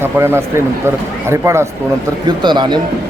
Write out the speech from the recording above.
थापाड्यांना असते, नंतर हरिपाठ असतो, नंतर कीर्तन आणि.